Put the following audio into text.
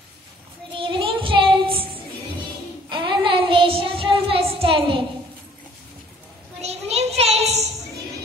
Good evening, friends. I am Anvesha from first standard. Good evening, friends.